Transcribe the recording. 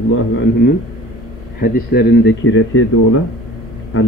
Anh'ın hadislerindeki refi ola.